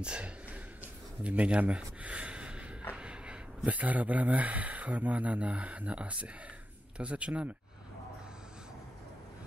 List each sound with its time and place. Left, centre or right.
0.0 s speech: right
2.0 s gasp: right
3.0 s speech: right